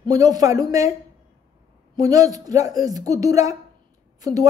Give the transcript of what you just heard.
Mwenye ufalume, mwenye zikudura, fundi.